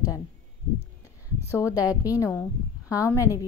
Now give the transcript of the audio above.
So that we know how many